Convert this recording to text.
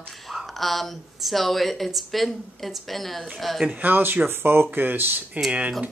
So it's been a And how's your focus and